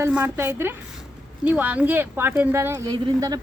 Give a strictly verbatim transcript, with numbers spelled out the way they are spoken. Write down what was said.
ಮಾಡ್ತಾ ಇದ್ದರೆ ನೀವು ಹಂಗೆ ಪಾಟಿಂದಾನೆ ಇದರಿಂದನೇ.